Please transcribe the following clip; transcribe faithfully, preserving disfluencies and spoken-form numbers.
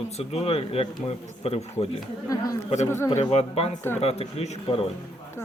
Процедура, як ми при вході. При Зрозуміло. Приватбанк, обрати ключ, пароль.